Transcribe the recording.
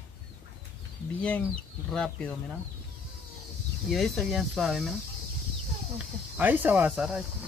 Bien rápido, mira. Y ahí está bien suave, mira. Ahí se va a asar. Ahí.